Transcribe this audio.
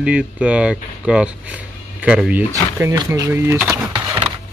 Так, корветик, конечно же, есть.